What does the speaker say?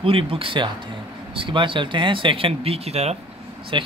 पूरी बुक से आते हैं। उसके बाद चलते हैं सेक्शन बी की तरफ।